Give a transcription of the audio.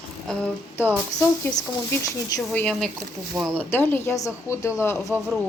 Так, в Салтівському більш нічого я не купувала. Далі я заходила в Аврору.